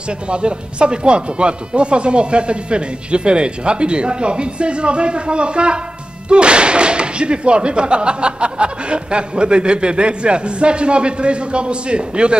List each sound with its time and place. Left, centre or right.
0.3 s speech: right